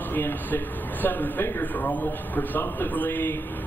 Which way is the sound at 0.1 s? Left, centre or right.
Left.